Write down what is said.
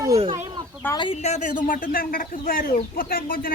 களை இல்லாத இது மட்டும்தான் கிடக்குது பாரு. இப்பதான் கொஞ்ச.